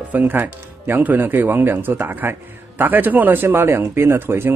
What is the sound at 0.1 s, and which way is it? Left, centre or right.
Speech, right.